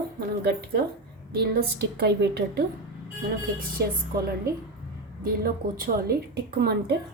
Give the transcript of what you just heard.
మనం గట్టిగా దీనిలో స్టిక్ అయిపోయేటట్టు మనం ఫిక్స్ చేసుకోవాలండి. దీనిలో కూర్చోవాలి. టిక్కుమంటే.